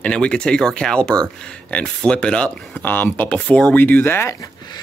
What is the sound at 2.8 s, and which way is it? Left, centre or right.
Speech, left.